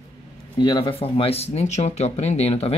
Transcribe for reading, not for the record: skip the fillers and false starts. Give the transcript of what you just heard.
E ela vai formar esse dentinho aqui, ó, prendendo, tá vendo?